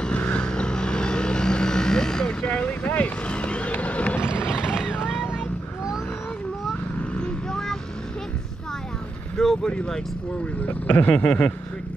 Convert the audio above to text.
There you go, Charlie. Nice. You know I like four-wheelers more. You don't have to kickstart out. Nobody likes four-wheelers more.